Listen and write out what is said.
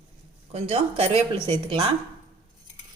கொஞ்சம் கருவேப்பிலை சேர்த்துக்கலாம்.